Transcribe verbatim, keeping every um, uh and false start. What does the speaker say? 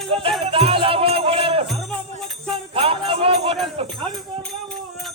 కాలమో కూడదు. ధర్మము వచ్చను. కాలమో కూడదు. కవి.